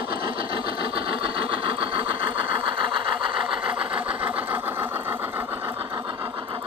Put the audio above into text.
(no speech)